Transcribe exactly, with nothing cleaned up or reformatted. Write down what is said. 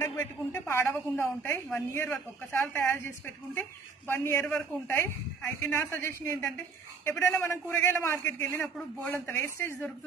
పెట్టుకుంటే పాడవకుండా ఉంటాయి. వన్ ఇయర్ వరకు ఒక్కసారి తయారు చేసి పెట్టుకుంటే వన్ ఇయర్ వరకు ఉంటాయి. అయితే నా సజెషన్ ఏంటంటే, ఎప్పుడైనా మనం కూరగాయల మార్కెట్కి వెళ్ళినప్పుడు బోల్డంత వేస్టేజ్ దొరుకుతుంది.